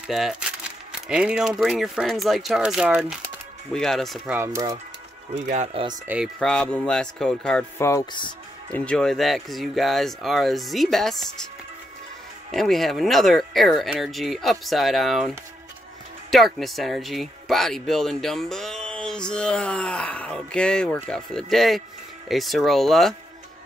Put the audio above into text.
That. And you don't bring your friends like Charizard. We got us a problem, bro. We got us a problem. Last code card, folks. Enjoy that, because you guys are the best. And we have another Error Energy, upside down, Darkness Energy, bodybuilding dumbbells. Okay, workout for the day. A Acerola.